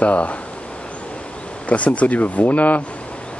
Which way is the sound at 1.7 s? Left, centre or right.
Left.